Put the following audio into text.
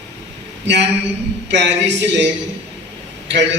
ഞാൻ പാരീസിലെ കഴിഞ്ഞ